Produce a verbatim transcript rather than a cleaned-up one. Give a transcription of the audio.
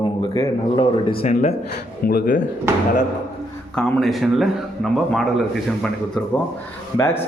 உங்களுக்கு நல்ல ஒரு டிசைனில் உங்களுக்கு கலர் காம்பினேஷனில் நம்ம மாடுலர் கிச்சன் பண்ணி கொடுத்துருக்கோம். பேக்.